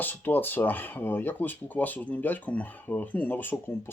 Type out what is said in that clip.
Ситуація. Я колись спілкувався з одним дядьком, ну, на високому.